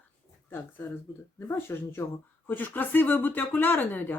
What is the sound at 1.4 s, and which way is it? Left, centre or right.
Speech, left.